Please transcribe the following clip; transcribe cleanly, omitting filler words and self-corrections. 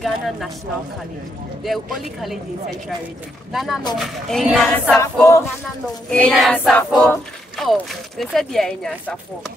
Ghana National College, the only college in Central Region. Nananom. Enyansafo. Nananom. Enyansafo. Oh, they said they are Enyansafo.